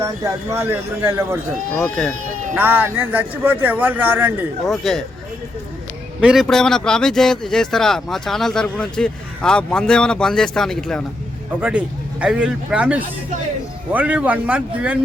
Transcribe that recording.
లాంటి అభిమానులు ఎదురుగా నిలబడతారు. నేను చచ్చిపోతే ఎవరు రారండి. ఓకే, మీరు ఇప్పుడు ఏమైనా ప్రామిస్ చేస్తారా మా ఛానల్ తరపు నుంచి, ఆ మందు ఏమైనా బంద్ చేస్తానికి ఇట్లా ఏమైనా? ఒకటి, I will promise only one month given.